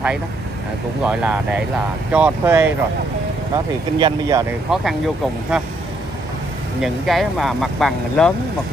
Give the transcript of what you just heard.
Thấy đó, cũng gọi là để là cho thuê rồi. Đó thì kinh doanh bây giờ thì khó khăn vô cùng ha. Những cái mà mặt bằng lớn mà.